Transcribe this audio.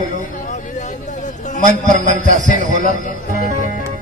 मंच पर मंचासीन होला।